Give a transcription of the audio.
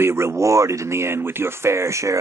Be rewarded in the end with your fair share.